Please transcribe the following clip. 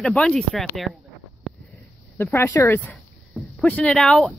A bungee strap there. The pressure is pushing it out.